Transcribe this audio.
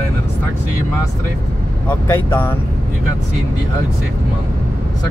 Zijn er straks zie je Maastricht. Oké dan. Je gaat zien die uitzicht, man.